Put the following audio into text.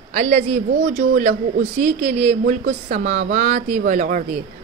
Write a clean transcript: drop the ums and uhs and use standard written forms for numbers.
अल्लज़ी वो जो लहू उसी के लिए मुल्कुस समावाति वल अर्द।